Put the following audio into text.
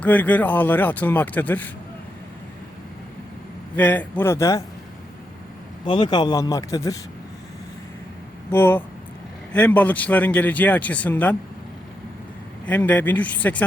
Gırgır ağları atılmaktadır. Ve burada balık avlanmaktadır. Bu hem balıkçıların geleceği açısından hem de 1380.